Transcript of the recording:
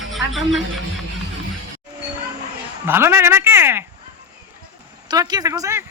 ভালো লাগে না কে? তোমার কি আছে কোথায়?